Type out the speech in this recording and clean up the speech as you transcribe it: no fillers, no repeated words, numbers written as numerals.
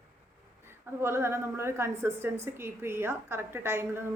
അതുപോലെ തന്നെ നമ്മളൊരു കൺസിസ്റ്റൻസി കീപ്പ് ചെയ്യുക, കറക്റ്റ് ടൈമിൽ.